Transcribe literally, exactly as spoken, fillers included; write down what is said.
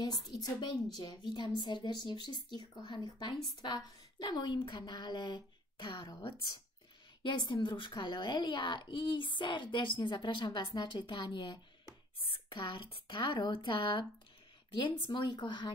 Jest i co będzie? Witam serdecznie wszystkich kochanych Państwa na moim kanale Tarot. Ja jestem wróżka Loelia i serdecznie zapraszam Was na czytanie z kart Tarota. Więc moi kochani,